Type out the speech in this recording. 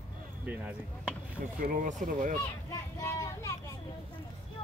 Bénázik. Fölolvasztod a vajat?